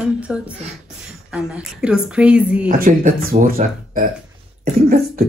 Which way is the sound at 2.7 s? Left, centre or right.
Right.